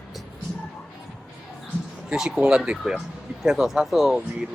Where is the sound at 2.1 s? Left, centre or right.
Centre.